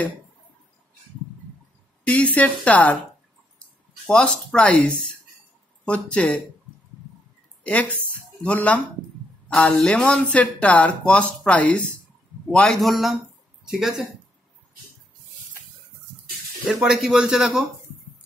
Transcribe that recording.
টি সেটটার cost price হচ্ছে x ধরলাম, আর lemon সেটটার cost price Y ধরলাম, ঠিক আছে? এরপরে কি বলছে দেখো।